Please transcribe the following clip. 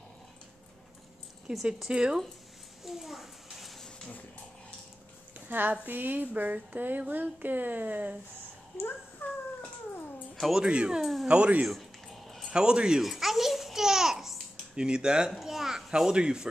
Can you say two? Yeah. Okay. Happy birthday, Lucas. No. How old are you? How old are you? How old are you? I need this. You need that? Yeah. How old are you first?